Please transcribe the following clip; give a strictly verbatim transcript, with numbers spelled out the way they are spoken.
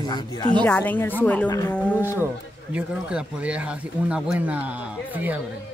Tirada en el suelo, no. Incluso yo creo que la podría dejar así, una buena fiebre.